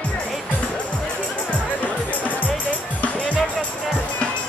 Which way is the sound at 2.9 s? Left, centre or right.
Left.